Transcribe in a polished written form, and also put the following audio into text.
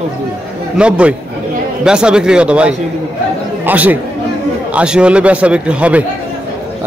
90। বেচা বিক্রি কত ভাই? 80। 80 হলে বেচা বিক্রি হবে।